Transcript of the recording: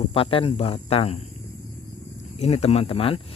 Kabupaten Batang. Ini teman-teman.